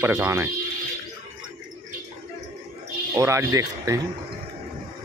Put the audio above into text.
परेशान हैं। और आज देख सकते हैं।